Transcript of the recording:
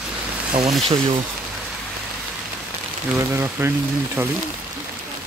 I want to show you the weather of raining in Italy.